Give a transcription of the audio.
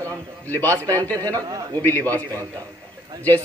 लिबास पहनते थे ना, वो भी लिबास पहनता। जैसे।